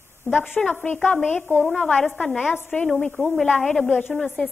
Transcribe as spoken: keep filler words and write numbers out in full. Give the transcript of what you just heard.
दक्षिण अफ्रीका में corona virus का नया स्ट्रेन ओमिक्रोन मिला है। W H O ने इसे।